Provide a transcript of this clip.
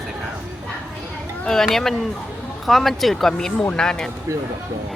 เออ อันเนี้ยมันเขาว่ามันจืดกว่ามีดมูนนะเนี่ย เปรี้ยวแบบดอง